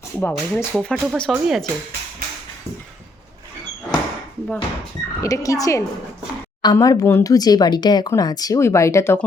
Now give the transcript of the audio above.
বাবা, এখানে সোফা টোফা সবই আছে। বাহ, এটা কিচেন। আমার বন্ধু যে বাড়িটা এখন আছে ওই বাড়িটা তখন।